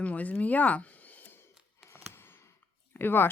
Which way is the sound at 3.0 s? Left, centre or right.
Left.